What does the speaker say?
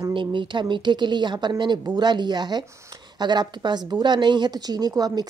हमने मीठे के लिए यहाँ पर मैंने बूरा लिया है। अगर आपके पास बूरा नहीं है तो चीनी को आप मिक्स।